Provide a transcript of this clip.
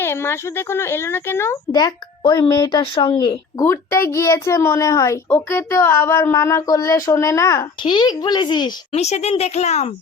মাসুদ এখনো এলো না কেন? দেখ, ওই মেয়েটার সঙ্গে ঘুরতে গিয়েছে মনে হয়। ওকে তো আবার মানা করলে শোনে না। ঠিক বলেছিস, আমি সেদিন দেখলাম।